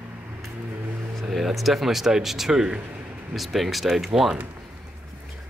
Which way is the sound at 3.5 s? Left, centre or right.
Centre.